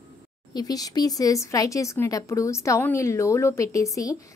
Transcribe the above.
ఈ fish pieces fry చేసుకునేటప్పుడు స్టవ్ని లోలో పెట్టేసి.